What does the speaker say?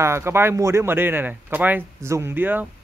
Các bác mua đĩa MD này này, các bác dùng đĩa.